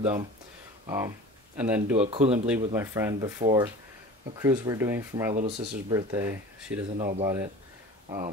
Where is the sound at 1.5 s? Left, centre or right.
Centre.